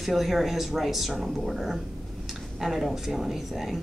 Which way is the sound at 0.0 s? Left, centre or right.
Centre.